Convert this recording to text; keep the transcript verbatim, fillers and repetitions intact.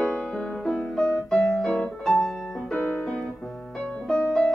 (no speech)